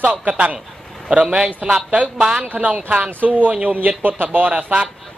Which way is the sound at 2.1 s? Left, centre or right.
Right.